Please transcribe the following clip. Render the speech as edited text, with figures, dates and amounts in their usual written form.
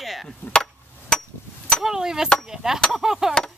Yeah. Totally missing it now.